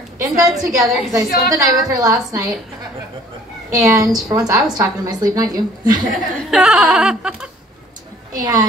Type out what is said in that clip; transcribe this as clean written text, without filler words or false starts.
In bed together because I spent the night with her last night. And for once I was talking to my sleep, not you. And.